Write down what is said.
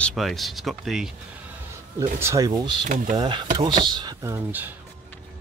Space. It's got the little tables, one there, of course, and